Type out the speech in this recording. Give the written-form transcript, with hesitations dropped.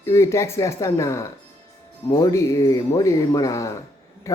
ఇవి ట్యాక్స్ వేస్తాన్న మోడీ మన.